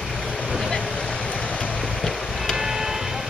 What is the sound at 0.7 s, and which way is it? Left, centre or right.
Vehicle, left.